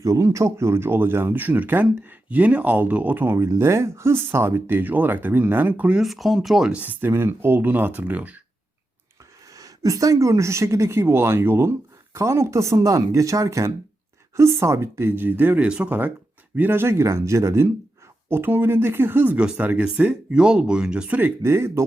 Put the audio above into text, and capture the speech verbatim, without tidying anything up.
Yolun çok yorucu olacağını düşünürken yeni aldığı otomobilde hız sabitleyici olarak da bilinen cruise kontrol sisteminin olduğunu hatırlıyor. Üstten görünüşü şekildeki gibi olan yolun K noktasından geçerken hız sabitleyiciyi devreye sokarak viraja giren Celal'in otomobilindeki hız göstergesi yol boyunca sürekli.